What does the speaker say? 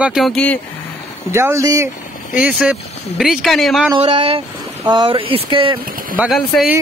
क्योंकि जल्द ही इस ब्रिज का निर्माण हो रहा है और इसके बगल से ही।